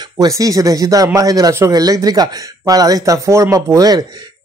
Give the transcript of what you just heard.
Pues sí, se necesita más generación eléctrica para de esta forma poder